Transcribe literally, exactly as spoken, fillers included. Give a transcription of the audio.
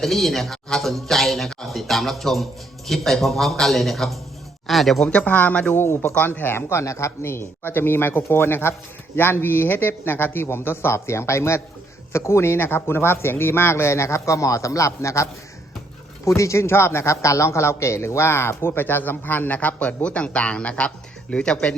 ตอรี่นะครับถ้าสนใจนะครับติดตามรับชมคลิปไปพร้อม ๆ กันเลยนะครับ อ่าเดี๋ยวผมจะพามาดูอุปกรณ์แถมก่อนนะครับ นี่ก็จะมีไมโครโฟนนะครับ ย่าน VHF นะครับที่ผมทดสอบเสียงไปเมื่อสักครู่นี้นะครับ คุณภาพเสียงดีมากเลยนะครับ ก็เหมาะสำหรับนะครับ ผู้ที่ชื่นชอบนะครับ การร้องคาราโอเกะหรือว่าพูดประชาสัมพันธ์นะครับ เปิดบูธต่างๆนะครับ หรือจะเป็น